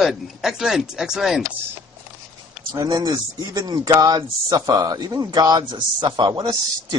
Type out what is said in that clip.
Excellent, excellent. And then there's Even Gods Suffer. Even Gods Suffer. What a stupid.